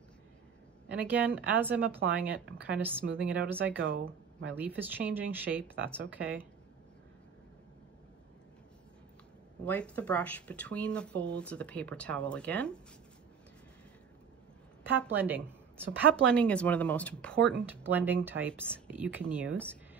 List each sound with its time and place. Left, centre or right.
0.9 s speech: centre
2.4 s speech: right
2.7 s speech: centre
3.7 s speech: right
4.6 s speech: centre
9.7 s speech: centre
14.8 s a woman's voice: centre
16.3 s speech: centre
17.6 s speech: centre